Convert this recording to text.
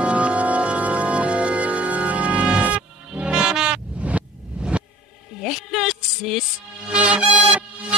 Yes.